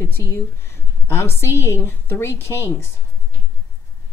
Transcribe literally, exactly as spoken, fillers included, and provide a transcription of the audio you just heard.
To you. I'm seeing three kings.